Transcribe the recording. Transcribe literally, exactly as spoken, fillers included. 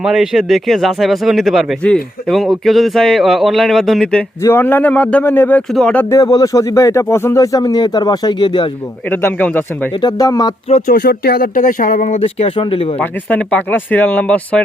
আমার এসে দেখে যাচাই বাছাই করে নিতে পারবে। জি। এবং কেউ যদি চায় অনলাইনের মাধ্যমে নিতে? জি, অনলাইনের মাধ্যমে নেবে, শুধু অর্ডার দেবে, বলো সজীব ভাই এটা পছন্দ হয়েছে, আমি নিয়ে তার বাসায় গিয়ে দিয়ে আসবো। এটার দাম কেমন যাচ্ছেন ভাই? এটার দাম মাত্র চৌষট্টি হাজার টাকায় সারা Bangladesh cash on delivery. Pakistani pakora, serial number ছয়।